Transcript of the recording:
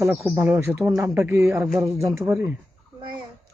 খুব ভালো লাগছে। তোমার নামটা কি আরেকবার জানতে পারি? মায়া।